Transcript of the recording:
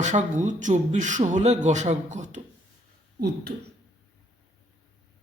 লসাগু 2400 হলে গসাগু কত? উত্তর।